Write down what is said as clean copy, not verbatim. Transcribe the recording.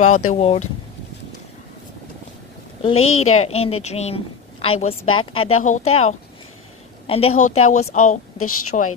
The world. Later in the dream, I was back at the hotel, and the hotel was all destroyed.